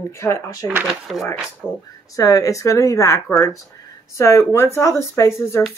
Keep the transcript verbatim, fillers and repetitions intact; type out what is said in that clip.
Cut, I'll show you the, the wax pull. So it's gonna be backwards. So once all the spaces are